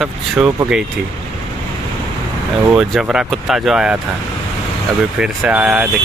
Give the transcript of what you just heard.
सब छुप गई थी। वो जबरा कुत्ता जो आया था, अभी फिर से आया है।